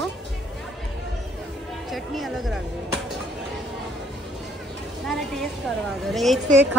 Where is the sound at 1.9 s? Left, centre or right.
Centre.